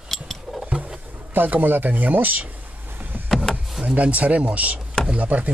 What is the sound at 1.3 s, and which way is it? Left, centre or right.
Speech, right.